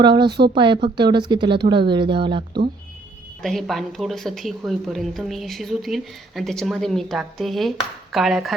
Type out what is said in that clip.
मोरावळा सोपा आहे, फक्त एवढंच की त्याला थोडा वेळ द्यावा लागतो. आता हे पाणी थोडंसं थिक होईपर्यंत मी हे शिजवतील आणि त्याच्यामध्ये मी टाकते हे काळ्या.